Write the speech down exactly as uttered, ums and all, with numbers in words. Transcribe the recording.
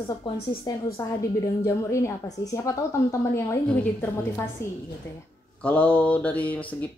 Tetap konsisten usaha di bidang jamur ini apa sih? Siapa tahu teman-teman yang lain juga jadi termotivasi gitu ya. Kalau dari segi